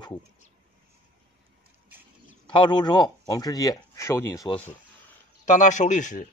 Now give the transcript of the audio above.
出。掏出之后，我们直接收紧锁死。当它收力时，